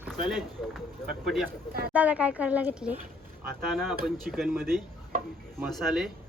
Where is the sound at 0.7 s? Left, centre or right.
Centre.